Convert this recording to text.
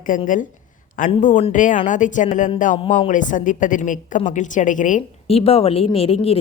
வணக்கங்கள். அன்பு ஒன்றே அனாதை சேனலிருந்து அம்மா உங்களை சந்திப்பதில் மிக்க மகிழ்ச்சி அடைகிறேன். தீபாவளி நெருங்கி.